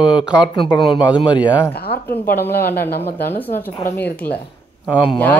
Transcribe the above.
Cartoon படம் வருமா அது மாதிரியா? கார்ட்டூன் படம்லாம் வேண்டாம், நம்ம தனுஷ் நடிச்ச படமே இருக்குல்ல. ஆமாம்.